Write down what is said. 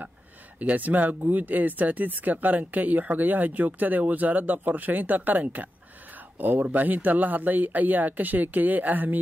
Agaasimaha guud ee Istaatistiska Qaranka iyo xogayaha joogtada ee Wasaaradda Qorsheynta Qaranka oo warbaahinta la hadlay ayaa ka sheekeeyey.